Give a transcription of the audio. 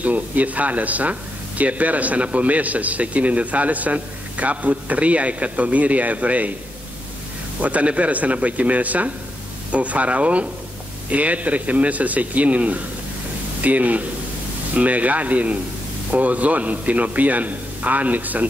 Του η θάλασσα και πέρασαν από μέσα σε εκείνη τη θάλασσα κάπου 3 εκατομμύρια Εβραίοι. Όταν πέρασαν από εκεί μέσα, ο Φαραώ έτρεχε μέσα σε εκείνην την μεγάλη οδόν την οποία άνοιξαν.